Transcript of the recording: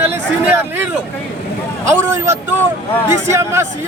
Senior ಲೀಡ್ರು ಅವರು ಇವತ್ತು DCM.